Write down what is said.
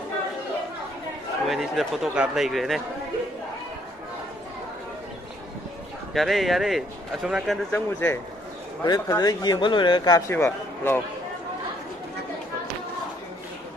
ꯃꯣꯏꯅꯤ ꯁꯤꯗ ꯐꯣꯇꯣ ꯀꯥꯞ ꯂꯩꯈ꯭ꯔꯦꯅꯦ। ꯌꯥꯔꯦ ꯌꯥꯔꯦ, ꯑꯁꯣꯝ ꯅꯥꯀꯟꯗ ꯆꯪꯉꯨꯁꯦ, ꯍꯣꯔꯦꯟ ꯐꯖꯅ ꯌꯦꯡꯕ ꯂꯣꯏꯔꯒ ꯀꯥꯞꯁꯦꯕ ꯂꯥꯛꯑꯣ।